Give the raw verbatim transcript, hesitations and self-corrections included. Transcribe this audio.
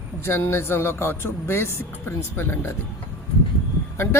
జర్నలిజంలో కావచ్చు, basic principle అండి అది. అంటే.